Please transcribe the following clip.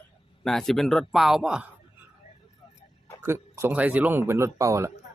น่าสิเป็นรถเปล่าป่ะ คือสงสัยสิลงเป็นรถเปล่าล่ะ